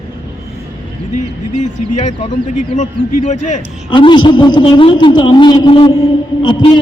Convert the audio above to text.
দিদি, সিবিআই তদন্তে কি কোনো ত্রুটি রয়েছে? আমি সব বলতে পারবো না, কিন্তু আমি এখনো আপনি।